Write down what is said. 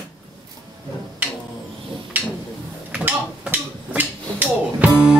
1, 2, 3, 4.